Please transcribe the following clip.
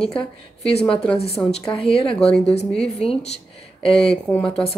Fiz uma transição de carreira agora em 2020, com uma atuação.